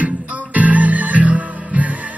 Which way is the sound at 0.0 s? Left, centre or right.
Right.